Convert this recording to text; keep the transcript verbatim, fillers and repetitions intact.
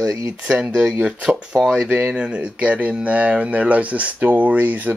You'd send uh, your top five in and it'd get in there, and there are loads of stories.